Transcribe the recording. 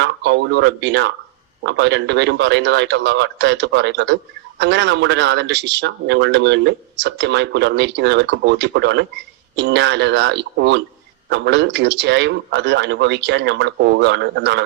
ഖൗലു റബ്ബിന. അപ്പൊ രണ്ടുപേരും പറയുന്നതായിട്ട് അള്ളാഹു അടുത്തായിട്ട് പറയുന്നത്, അങ്ങനെ നമ്മുടെ നാഥന്റെ ശിക്ഷ ഞങ്ങളുടെ മുകളിൽ സത്യമായി പുലർന്നിരിക്കുന്നത് അവർക്ക് ബോധ്യപ്പെടുകയാണ്. ഇന്നാ ലദാഇഖൂൻ, നമ്മൾ തീർച്ചയായും അത് അനുഭവിക്കാൻ നമ്മൾ പോവുകയാണ് എന്നാണ്.